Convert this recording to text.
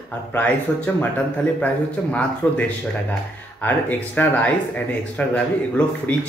আর price হচ্ছে mutton থালি price হচ্ছে মাত্র 150 টাকা। আর extra rice and extra gravy এগুলো ফ্রি।